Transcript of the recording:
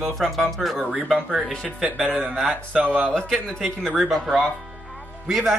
Front bumper or rear bumper. It should fit better than that. So let's get into taking the rear bumper off. We have